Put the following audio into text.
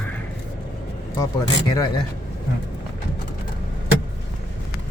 พ่อเปิดให้แกด้วยนะ